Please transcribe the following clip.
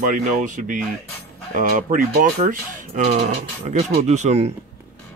Everybody knows to be pretty bonkers. I guess we'll do some.